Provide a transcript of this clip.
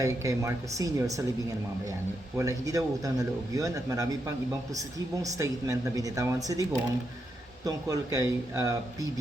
Kay Marcos Sr. sa Libingan ng mga Bayani. Wala, hindi daw utang na loob yun at marami pang ibang positibong statement na binitawan si Digong tungkol kay PB.